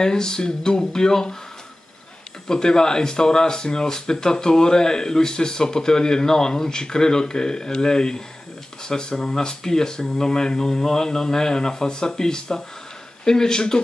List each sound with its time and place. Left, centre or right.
0.0 s speech: centre
2.4 s speech: centre